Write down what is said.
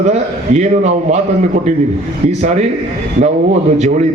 ಏನು ನಾವು ಮಾತನ್ನು ಕೊಟ್ಟಿದ್ದೀವಿ, ಈ ಸಾರಿ ನಾವು ಒಂದು ಜವಳಿ.